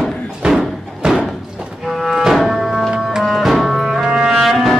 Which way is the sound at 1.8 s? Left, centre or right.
Centre.